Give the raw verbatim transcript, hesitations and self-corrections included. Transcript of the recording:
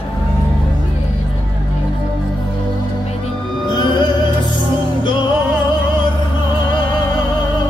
Nessun dorma.